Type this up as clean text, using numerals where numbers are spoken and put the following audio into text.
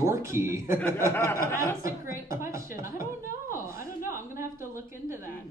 Yorkie? That is a great question. I don't know. I'm going to have to look into that.